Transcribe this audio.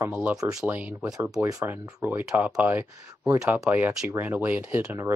From a lover's lane with her boyfriend, Roy Toppi. Roy Toppi actually ran away and hid in a